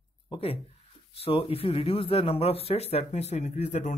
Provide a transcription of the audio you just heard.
Okay, so if you reduce the number of states, that means you increase the don't.